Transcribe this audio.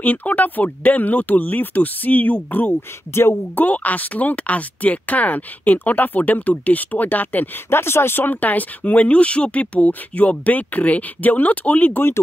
In order for them not to live to see you grow, they will go as long as they can in order for them to destroy that thing. That is why sometimes when you show people your bakery, they are not only going to